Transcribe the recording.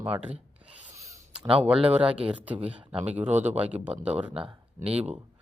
ಮಾಡಿರಿ. ನಾವು ಒಳ್ಳೆಯವರಾಗಿ ಇರ್ತೀವಿ. ನಮಗೆ ವಿರೋಧವಾಗಿ ಬಂದವ್ರನ್ನ ನೀವು.